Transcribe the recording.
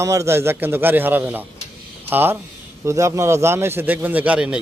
আমার যায় যাক, কিন্তু গাড়ি হারাবে না। আর যদি আপনারা যান এসে দেখবেন যে গাড়ি নেই।